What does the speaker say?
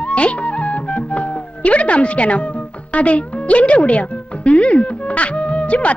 ഇവിടെ താമസിക്കാനോ? അതെ. എന്റെ കൂടെയോ? ചുമ്മാ.